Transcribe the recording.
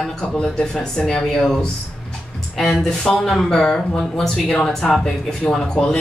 A couple of different scenarios. And the phone number, once we get on a topic, if you want to call